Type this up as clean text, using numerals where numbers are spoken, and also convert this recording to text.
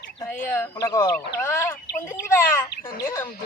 আইয়ো। শোনা কও। হ্যাঁ, কোন দিন দিবা? নেম।